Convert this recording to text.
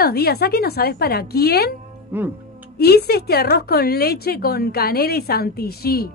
Buenos días, ¿sabes que no sabes para quién? Hice este arroz con leche con canela y chantilly.